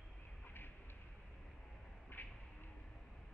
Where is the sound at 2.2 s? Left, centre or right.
Left.